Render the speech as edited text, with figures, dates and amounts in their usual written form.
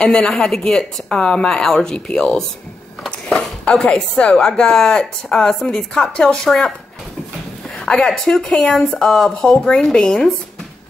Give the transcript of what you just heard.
And then I had to get my allergy pills. Okay, so I got some of these cocktail shrimp. I got 2 cans of whole green beans.